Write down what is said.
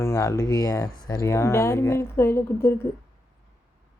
அழுகைய சரியான அழுகை. டேரி மில்க் கையில் கொடுத்துருக்கு.